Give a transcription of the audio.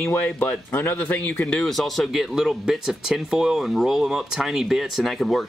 anyway, but another thing you can do is also get little bits of tinfoil and roll them up tiny bits, and that could work.